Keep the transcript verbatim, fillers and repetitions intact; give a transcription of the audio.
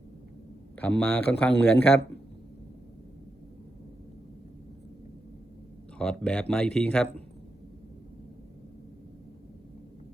ทำมาค่อนข้างเหมือนครับ ถอดแบบมาอีกทีครับ